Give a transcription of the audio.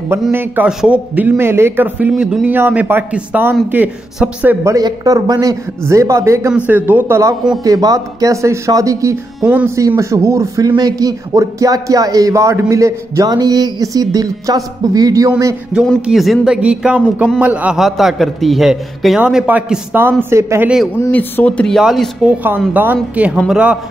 बनने का शौक दिल में लेकर फिल्मी दुनिया में पाकिस्तान के सबसे बड़े एक्टर बने। ज़ेबा बेगम से दो तलाकों के बाद कैसे शादी की, कौन सी मशहूर फिल्में की और क्या क्या अवार्ड मिले, जानिए इसी दिलचस्प वीडियो में जो उनकी ज़िंदगी का मुकम्मल अहाता करती है। क़याम पाकिस्तान से पहले 1943 को ख़ानदान के हमरा।